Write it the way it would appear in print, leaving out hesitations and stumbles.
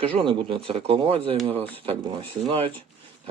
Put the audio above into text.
Кажу, не буду це рекламувати зайвий раз. Так, думаю, всі знають.